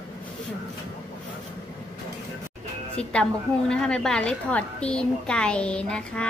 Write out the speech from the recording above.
สิตำบักหุ่งนะคะ แม่บ้านเลยทอดตีนไก่นะคะ